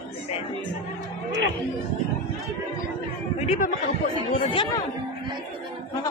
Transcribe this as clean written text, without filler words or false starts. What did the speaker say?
Pwede ba makaupo siguro dyan, oh?